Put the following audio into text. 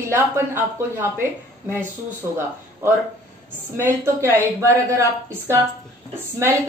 पीलापन आपको यहाँ पे महसूस होगा। और स्मेल तो क्या, एक बार अगर आप इसका स्मेल।